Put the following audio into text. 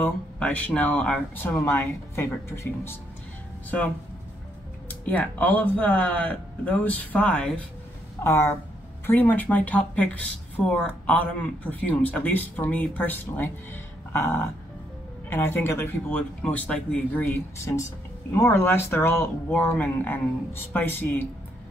By Chanel are some of my favorite perfumes. So yeah, all of those five are pretty much my top picks for autumn perfumes, at least for me personally. And I think other people would most likely agree, since more or less they're all warm and spicy.